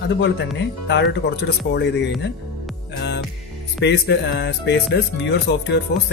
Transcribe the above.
അതുപോലെ തന്നെ താഴോട്ട് കുറച്ചുകൂടെ സ്ക്രോൾ ചെയ്ത് കഴിഞ്ഞാൽ Spacedesk viewer software for